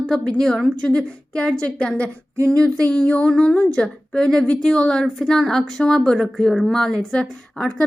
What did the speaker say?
Unutabiliyorum. Çünkü gerçekten de gündüzleyin yoğun olunca böyle videoları falan akşama bırakıyorum maalesef.